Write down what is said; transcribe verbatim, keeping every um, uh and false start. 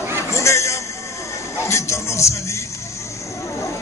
Unë jam një Tërnovcali.